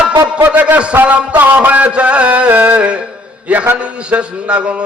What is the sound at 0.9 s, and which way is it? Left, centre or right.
Speech, right.